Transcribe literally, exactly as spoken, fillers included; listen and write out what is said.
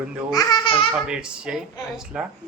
देऊ अल्फाबेट्सचे अंशला.